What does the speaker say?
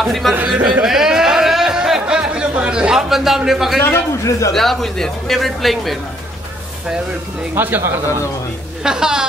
आखिरी मरहले में अब बंदा हमने पकड़ लिया। ज्यादा पूछ दे। Favourite playing mate? Favourite playing आजकल फखर ज़मान।